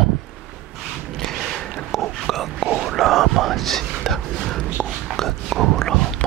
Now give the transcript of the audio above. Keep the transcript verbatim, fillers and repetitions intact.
コカ・コーラました。コカ・コーラ。